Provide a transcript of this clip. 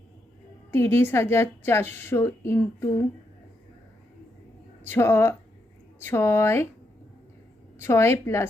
30,400 into 6 6 6 plus.